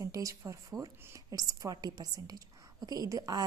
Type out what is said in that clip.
For 4 it's 40%. Okay, ಇದು.